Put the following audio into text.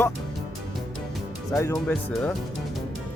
사이즈 좋은 배스.